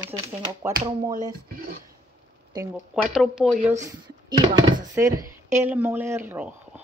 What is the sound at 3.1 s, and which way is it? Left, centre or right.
Speech, centre.